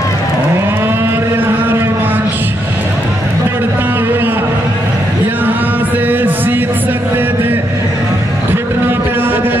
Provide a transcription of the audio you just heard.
और यहाँ रोमांच बढ़ता हुआ, यहाँ से जीत सकते थे, घुटनों पे आ गए।